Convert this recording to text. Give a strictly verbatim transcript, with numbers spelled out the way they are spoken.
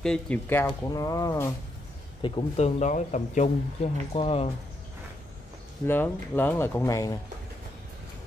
Cái chiều cao của nó thì cũng tương đối tầm trung chứ không có lớn. Lớn là con này nè.